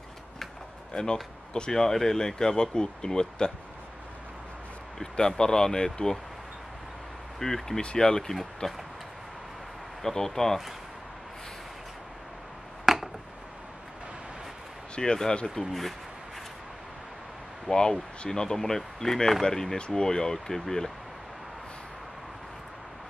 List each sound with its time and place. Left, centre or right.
0.9 s speech: centre
4.9 s speech: centre
7.3 s speech: centre
10.0 s speech: centre
12.8 s a sound: centre
15.0 s speech: centre
17.6 s speech: centre